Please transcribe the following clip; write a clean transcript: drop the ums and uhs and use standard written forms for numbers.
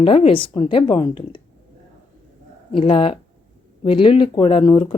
వేసుకుంటే బాగుంటుంది. ఇలా వెల్లుల్లి కూడా నూరుకు.